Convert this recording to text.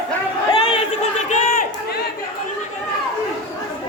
এই এসি খুলছে কে?